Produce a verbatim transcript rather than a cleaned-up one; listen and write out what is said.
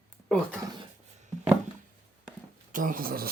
Отак. Так, зараз.